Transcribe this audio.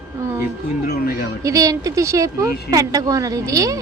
ఎక్కువ ఇందులో ఉన్నాయి కాబట్టి. ఇది ఏంటిది షేపు? పెంటగోనల్ ఇది.